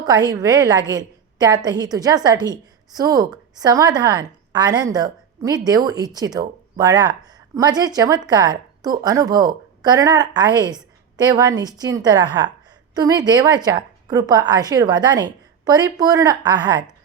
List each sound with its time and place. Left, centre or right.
0.0 s speech: centre